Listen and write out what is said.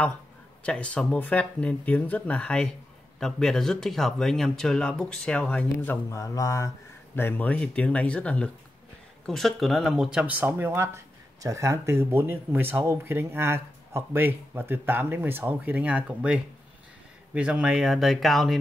Chạy sò MOSFET nên tiếng rất là hay, đặc biệt là rất thích hợp với anh em chơi loa bookshelf hay những dòng loa đời mới thì tiếng đánh rất là lực. Công suất của nó là 160W, trở kháng từ 4 đến 16 ohm khi đánh A hoặc B và từ 8 đến 16 ohm khi đánh A cộng B. Vì dòng này đời cao nên.